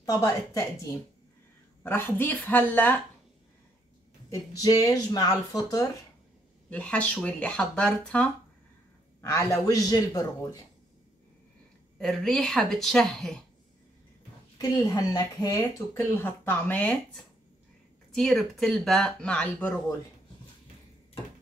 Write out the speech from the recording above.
طبق التقديم. رح ضيف هلأ الدجاج مع الفطر، الحشوة اللي حضرتها على وجه البرغل. الريحة بتشهي، كل هالنكهات وكل هالطعمات كتير بتلبق مع البرغل.